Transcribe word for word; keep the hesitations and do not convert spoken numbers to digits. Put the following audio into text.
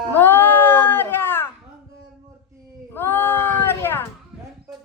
Morya. Mangalmurti. Morya. Ganpati.